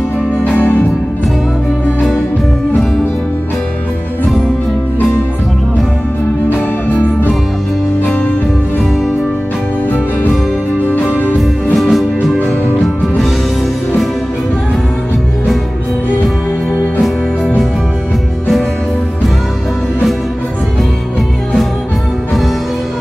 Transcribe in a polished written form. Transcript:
(no speech)